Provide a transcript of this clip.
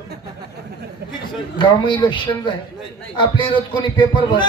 गाव मा इलेक्शन जाय. आपले विरोध कोणी पेपर भर.